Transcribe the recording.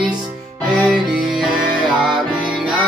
Ele é a minha.